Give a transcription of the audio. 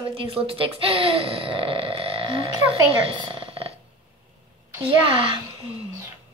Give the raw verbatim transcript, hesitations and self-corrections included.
With these lipsticks. Look at her fingers. Yeah.